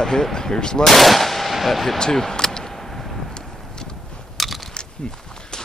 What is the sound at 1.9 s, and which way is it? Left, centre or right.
Speech, centre.